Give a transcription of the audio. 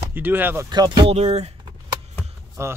You do have a cup holder, a